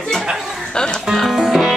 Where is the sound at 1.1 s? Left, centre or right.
Centre.